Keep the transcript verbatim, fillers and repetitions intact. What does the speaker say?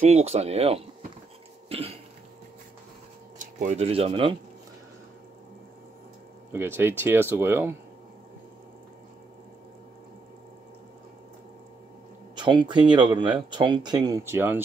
중국산이에요. 보여드리자면은 이게 제이티에스고요. 총킹이라 그러나요? 총킹 지안.